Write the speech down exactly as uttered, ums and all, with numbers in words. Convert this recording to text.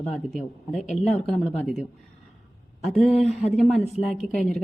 ബാധ്യതയാവും. അത് എല്ലാവർക്കും നമ്മൾ ബാധ്യതയാവും. അത് അത് ഞാൻ മനസ്സിലാക്കി കഴിഞ്ഞൊരു.